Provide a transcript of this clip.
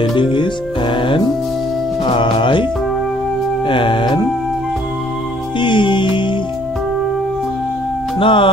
Spelling is N I N E. 9.